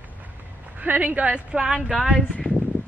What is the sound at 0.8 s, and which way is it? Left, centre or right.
A woman's voice, right.